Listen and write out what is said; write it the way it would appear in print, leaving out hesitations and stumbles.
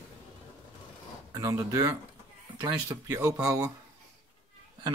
En dan de deur een klein stukje open houden. En